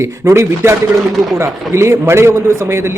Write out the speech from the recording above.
ನೋಡಿ ವಿದ್ಯಾರ್ಥಿಗಳು, ನಿಮಗೂ ಕೂಡ ಇಲ್ಲಿ ಮಳೆಯ ಒಂದು ಸಮಯದಲ್ಲಿ.